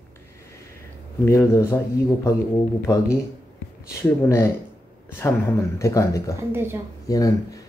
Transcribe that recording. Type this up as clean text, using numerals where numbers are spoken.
그럼 예를 들어서 2 곱하기 5 곱하기 7분의 3 하면 될까 안 될까? 안 되죠. 얘는.